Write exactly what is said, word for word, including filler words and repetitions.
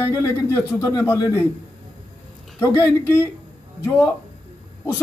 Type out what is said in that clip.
लेकिन ये सुधरने वाले नहीं, क्योंकि इनकी जो उस।